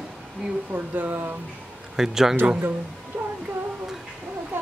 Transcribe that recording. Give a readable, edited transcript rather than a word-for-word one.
View for the Like jungle. Jungle. Jungle.